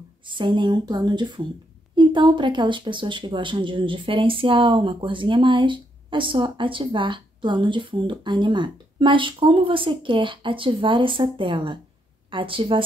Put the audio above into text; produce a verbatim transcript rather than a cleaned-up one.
sem nenhum plano de fundo. Então, para aquelas pessoas que gostam de um diferencial, uma corzinha a mais, é só ativar plano de fundo animado. Mas como você quer ativar essa tela? Ativação.